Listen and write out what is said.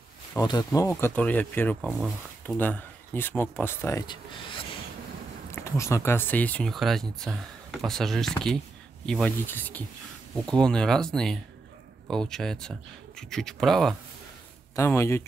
А вот этот новый, который я первый, по-моему, туда не смог поставить. Потому что, оказывается, есть у них разница. Пассажирский и водительский. Уклоны разные, получается. Чуть-чуть вправо, там идет.